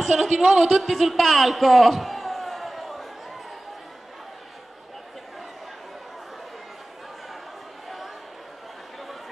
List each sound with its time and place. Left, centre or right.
0.0 s a woman's voice: centre